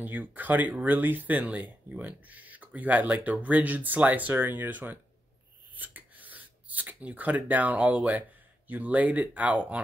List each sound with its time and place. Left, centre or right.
0.0 s speech: right